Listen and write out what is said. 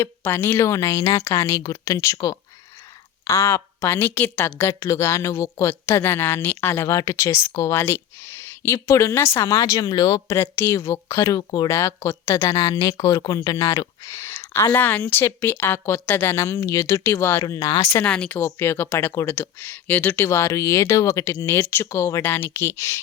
పనిలోనైనా కానీ గుర్తుంచుకో, ఆ పనికి తగ్గట్లుగా నువ్వు కొత్తదనాన్ని అలవాటు చేసుకోవాలి. ఇప్పుడున్న సమాజంలో ప్రతి ఒక్కరూ కూడా కొత్తదనాన్నే కోరుకుంటున్నారు. అలా అని చెప్పి ఆ కొత్తదనం ఎదుటివారు నాశనానికి ఉపయోగపడకూడదు. ఎదుటివారు ఏదో ఒకటి నేర్చుకోవడానికి.